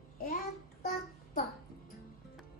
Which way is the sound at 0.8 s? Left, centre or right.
Left.